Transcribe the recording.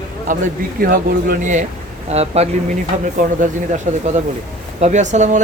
আমরা বিক্রি হওয়া গরুগুলো নিয়ে পাগলি মিনি ফার্মের কর্ণধার যিনি, তার সাথে কথা বলি। ভাবি, আসসালামু।